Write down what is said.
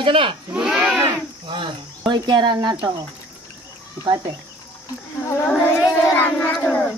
ᱠᱟᱱᱟ? হয়েছে রান্নাটা। ᱚᱱᱠᱟᱭ ᱯᱮ᱾